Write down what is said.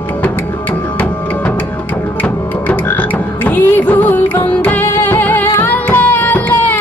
I vul vandè, alle, alle.